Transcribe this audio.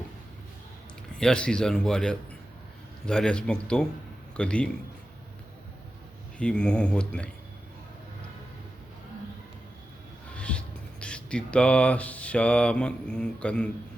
या स्थितीचा अनुभव झाल्यास मग तो कधी ही मोह होत नाही. स्थिताशाम.